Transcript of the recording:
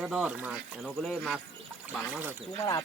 ধর মাছ এন গুলো মাছ ভালো মাছ আছে। তোমার।